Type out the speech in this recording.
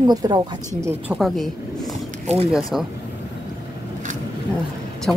것들하고 같이 이제 조각이 어울려서.